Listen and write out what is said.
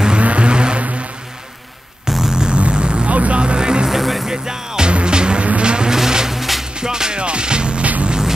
Outside the ladies, get ready to get down. Coming up.